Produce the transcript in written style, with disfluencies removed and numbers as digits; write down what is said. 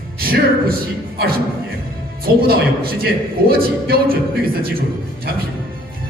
驰而不息25年，从无到有实现国际标准绿色技术产品。